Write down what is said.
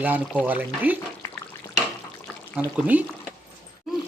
ఇలా అనుకోవాలండి. అనుకుని.